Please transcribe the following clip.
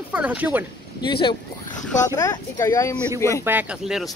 In front of her. She went. Yo hice para atrás y cayó ahí en mis pies. She Went back a little.